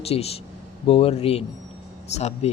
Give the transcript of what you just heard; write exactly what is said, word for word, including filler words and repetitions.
পঁচিশ, বউয়ের ঋণ। ছাব্বিশ।